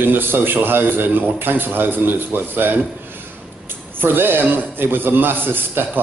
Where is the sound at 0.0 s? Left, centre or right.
Right.